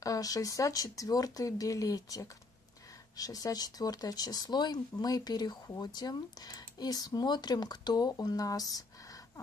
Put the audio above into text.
64-й билетик. 64 число. Мы переходим и смотрим, кто у нас.